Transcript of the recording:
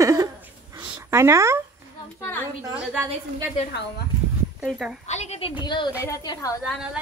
होइन? हामी ढिलो जाँदैछौँ क्या त्यो ठाउँमा। त्यही त। अलिकति ढिलो हुँदैछ त्यो ठाउँ जानलाई।